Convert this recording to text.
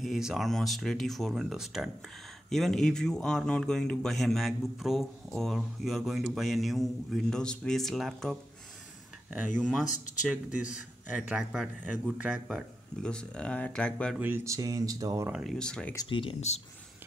Is almost ready for Windows 10. Even if you are not going to buy a MacBook Pro or you are going to buy a new Windows based laptop, you must check this trackpad, a good trackpad, because trackpad will change the overall user experience.